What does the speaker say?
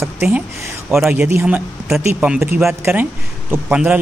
सकते हैं। और यदि हम प्रति पंप की बात करें तो 15।